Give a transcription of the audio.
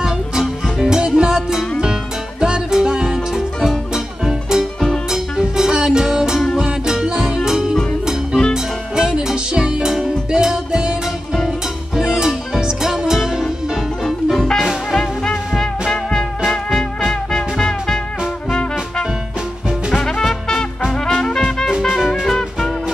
With nothing but a fine tooth comb. I know who I'm to blame. Ain't it a shame, Bill Bailey? Please come home.